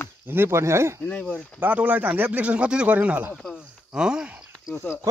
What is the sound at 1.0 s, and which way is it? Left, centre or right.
Speech, centre.